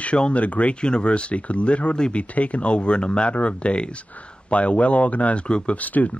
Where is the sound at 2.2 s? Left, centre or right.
Left.